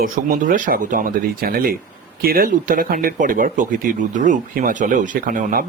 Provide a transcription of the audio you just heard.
দর্শক বন্ধুরা, স্বাগত আমাদের এই চ্যানেলে। কেরল, উত্তরাখণ্ডের পর এবার প্রকৃতির রুদ্ররূপ হিমাচলেও, সেখানেও নামল।